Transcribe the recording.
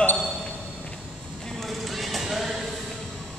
People in green shirts.